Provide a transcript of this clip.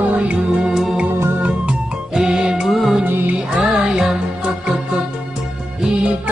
U. A bunyi ayam kok kok kok. I.